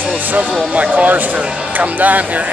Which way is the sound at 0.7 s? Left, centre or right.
Right.